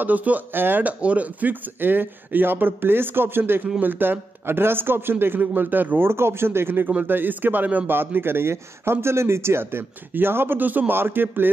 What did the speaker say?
दोस्तों ऐड और fix a यहाँ पर प्लेस का ऑप्शन देखने को मिलता है, एड्रेस का ऑप्शन देखने को मिलता है, रोड का ऑप्शन देखने को मिलता है। इसके बारे में हम बात नहीं करेंगे, हम चले नीचे आते हैं। यहाँ पर दोस्तों मार्क ए प्लेस।